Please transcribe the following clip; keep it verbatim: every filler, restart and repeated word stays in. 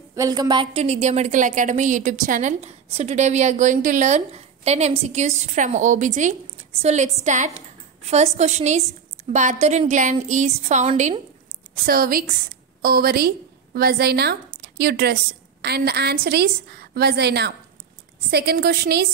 Welcome back to Nidhya Medical Academy YouTube channel. So today we are going to learn ten M C Qs from O B G. So let's start. First question is, Bartholin gland is found in cervix, ovary, vagina, uterus. And the answer is vagina. Second question is,